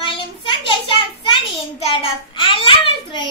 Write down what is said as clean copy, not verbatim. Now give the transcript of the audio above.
My name is Sanjesh. I'm studying third of and level 3.